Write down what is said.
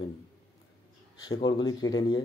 শেকড়গুলি কেটে নিয়ে।